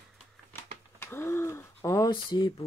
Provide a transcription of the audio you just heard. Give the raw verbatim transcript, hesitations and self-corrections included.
Oh, c'est beau.